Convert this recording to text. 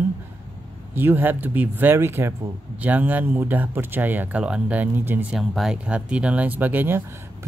You have to be very careful. Jangan mudah percaya. Kalau anda ni jenis yang baik hati dan lain sebagainya.